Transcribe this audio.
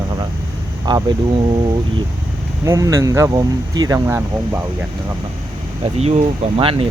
นะครับเนาะพาไปดูอีกมุมหนึ่งครับผมที่ทำงานของบ่าวหยัดนะครับเนาะก็ที่อยู่ประมาณนี้